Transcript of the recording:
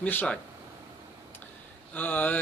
Мешать.